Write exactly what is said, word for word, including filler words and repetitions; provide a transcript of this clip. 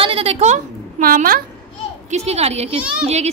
नहीं तो देखो मामा किसकी गाड़ी है, किस ये किस।